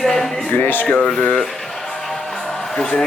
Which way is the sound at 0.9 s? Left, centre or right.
Left.